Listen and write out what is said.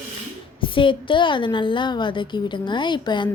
சேர்த்து அதை நல்லா வதக்கி விடுங்க. இப்போ அந்த